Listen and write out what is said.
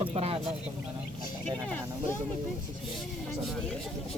Para itong ano, naka ano.